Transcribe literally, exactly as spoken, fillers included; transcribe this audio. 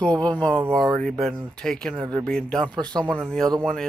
Two of them have already been taken or they're being done for someone, and the other one